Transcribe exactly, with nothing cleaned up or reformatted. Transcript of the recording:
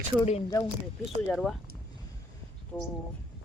છોડીને જવું છે પીસું જરવા તો.